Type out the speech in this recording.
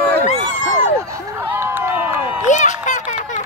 Yeah!